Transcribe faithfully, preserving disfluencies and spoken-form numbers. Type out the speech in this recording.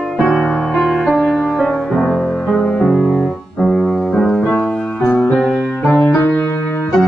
(no speech)